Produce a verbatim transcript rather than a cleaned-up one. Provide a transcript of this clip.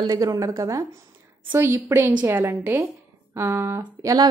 దగ్గర ఉండదు కదా. సో ఇప్పుడు ఏం చేయాలంటే ఎలా